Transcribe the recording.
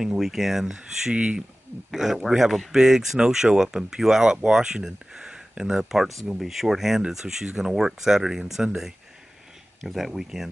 Weekend, we have a big snow show up in Puyallup, Washington, and the parts is going to be short-handed, so she's going to work Saturday and Sunday of that weekend.